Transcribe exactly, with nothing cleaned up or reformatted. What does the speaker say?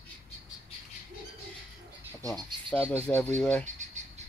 Look at that, feathers everywhere.